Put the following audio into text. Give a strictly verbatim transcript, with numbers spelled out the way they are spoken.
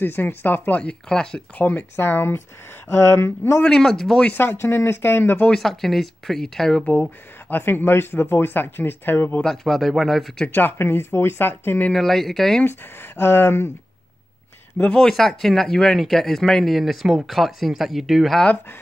And stuff like your classic comic sounds. Um, not really much voice acting in this game. The voice acting is pretty terrible. I think most of the voice acting is terrible. That's why they went over to Japanese voice acting in the later games. Um, the voice acting that you only get is mainly in the small cutscenes that you do have.